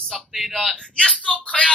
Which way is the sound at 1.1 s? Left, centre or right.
Left.